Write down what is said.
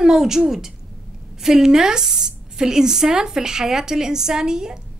موجود في الناس، في الإنسان، في الحياة الإنسانية.